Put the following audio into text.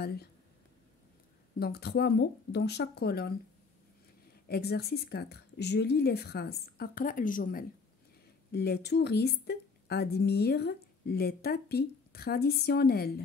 Donc trois mots dans chaque colonne. Exercice 4. Je lis les phrases. أقرأ الجمل. Les touristes admirent les tapis traditionnels.